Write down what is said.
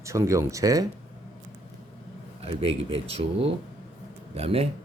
청경채, 알배기 배추, 그 다음에